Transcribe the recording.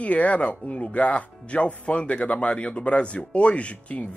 Que era um lugar de alfândega da Marinha do Brasil. Hoje, quem